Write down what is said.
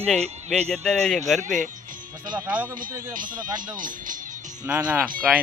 બે જતા રહે છે ઘર પે. મસાલો ખાવો કે મિત્ર, કે મસાલો કાઢ દઉં? ના ના, કાંઈ.